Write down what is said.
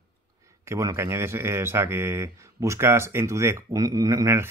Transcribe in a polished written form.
Que bueno, que añades, o sea, que buscas en tu deck una energía.